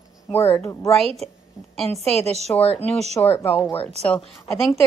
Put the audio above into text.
Word. Write and say the new short vowel word. So I think